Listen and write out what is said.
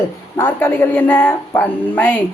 நாற்காலிகள் என்ன? பன்மை.